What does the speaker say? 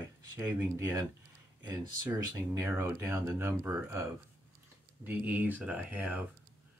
Shaving den and seriously narrow down the number of DEs that I have.